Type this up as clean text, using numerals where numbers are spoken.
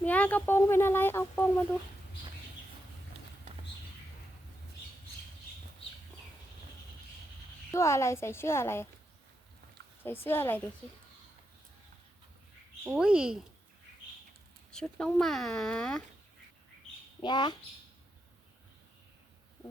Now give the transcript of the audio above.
เมียกระโปรงเป็นอะไร เอากระโปรงมาดู เสื้ออะไรใส่เสื้ออะไร ใส่เสื้ออะไรดูสิ อุ้ย ชุดน้องหมา ยะ